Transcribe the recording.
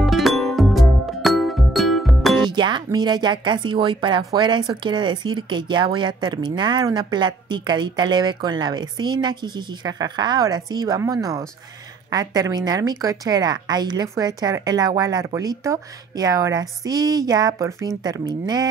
Y ya, mira, ya casi voy para afuera. Eso quiere decir que ya voy a terminar. Una platicadita leve con la vecina. Jijiji, jajaja. Ahora sí, vámonos a terminar mi cochera. Ahí le fui a echar el agua al arbolito. Y ahora sí, ya por fin terminé.